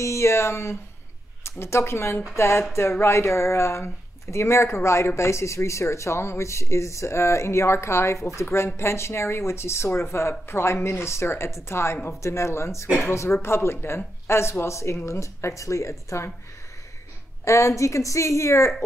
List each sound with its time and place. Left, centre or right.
0.0 s a woman's voice: left
17.5 s a woman's voice: left